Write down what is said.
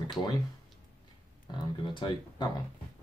Coin. I'm going to take that one.